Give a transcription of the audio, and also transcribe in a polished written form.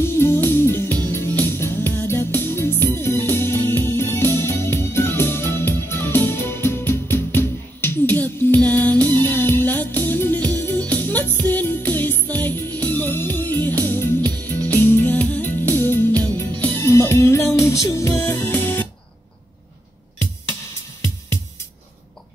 Muôn đời ta đắp xây. Gặp nàng, nàng là thôn nữ, mắt duyên cười say môi hồng, tình ngát hương nồng mộng lòng chung.